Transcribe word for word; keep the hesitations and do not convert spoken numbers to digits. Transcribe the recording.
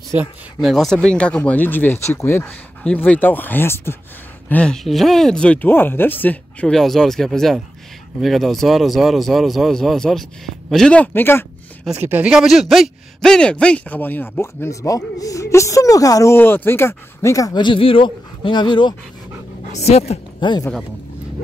Certo? O negócio é brincar com o bandido, divertir com ele e aproveitar o resto. É, já é dezoito horas? Deve ser. Deixa eu ver as horas aqui, rapaziada. Vamos ver cadê as horas, horas, horas, horas, horas, horas. Bandido, vem cá. Antes que pé. Vem cá, bandido, vem! Vem, nego, vem! Tá com a bolinha na boca, menos mal. Isso, meu garoto! Vem cá, vem cá, bandido, virou. Vem cá, virou. Senta. Ai, vagabundo.